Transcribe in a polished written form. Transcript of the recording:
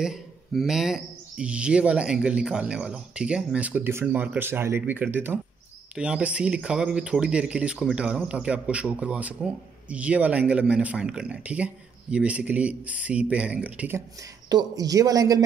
मैं ये वाला एंगल निकालने वाला हूँ, ठीक है। मैं इसको डिफरेंट मार्कर से हाईलाइट भी कर देता हूँ। तो यहाँ पे सी लिखा हुआ है, अभी थोड़ी देर के लिए इसको मिटा रहा हूँ ताकि आपको शो करवा सकूँ। ये वाला एंगल अब मैंने फाइंड करना है, ठीक है। ये बेसिकली सी पे है एंगल, ठीक है। तो ये वाला एंगल मैं